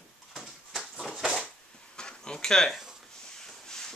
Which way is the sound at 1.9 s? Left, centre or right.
Centre.